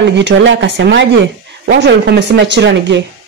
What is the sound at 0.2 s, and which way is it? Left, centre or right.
Speech, right.